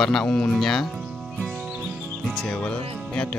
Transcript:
Warna ungunya. Ini jewel, ini ada.